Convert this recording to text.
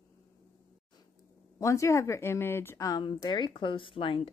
Once you have your image very close lined